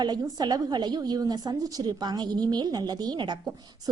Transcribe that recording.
செலவுகளையும் இவங்க சந்திச்சிருப்பாங்க. இனிமேல் நல்லதே நடக்கும்.